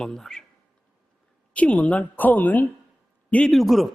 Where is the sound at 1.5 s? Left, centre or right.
Centre.